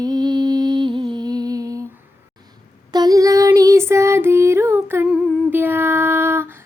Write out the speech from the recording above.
ತಲ್ಲಣಿಸದಿರು ಕಂಡ್ಯಾ.